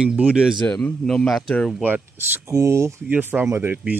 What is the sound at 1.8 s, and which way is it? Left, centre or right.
Speech, right.